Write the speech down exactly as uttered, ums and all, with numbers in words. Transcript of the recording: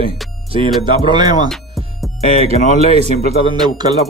Si les da problemas, eh, que no los lee, siempre traten de buscar la